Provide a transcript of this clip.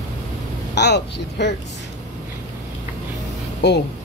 Ouch, it hurts. Oh.